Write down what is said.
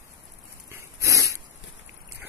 (no speech)